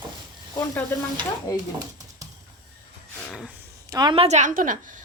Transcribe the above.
কোনটা ওদের মাংস? এই যে। আমার মা জানতো না।